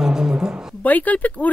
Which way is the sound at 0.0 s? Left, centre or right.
Centre.